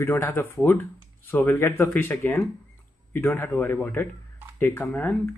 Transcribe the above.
We don't have the food, so we'll get the fish again. You don't have to worry about it. Tekkaman,